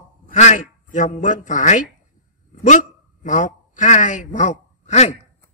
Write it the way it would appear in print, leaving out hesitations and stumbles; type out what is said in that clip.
2, vòng bên phải. Bước 1 2 1 2.